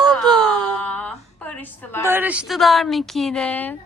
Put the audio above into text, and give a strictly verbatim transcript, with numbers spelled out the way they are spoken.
Oldu? Aa, barıştılar. Barıştılar Mickey ile.